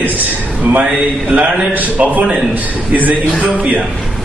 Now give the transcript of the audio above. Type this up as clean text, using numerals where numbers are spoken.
My learned opponent is a utopian.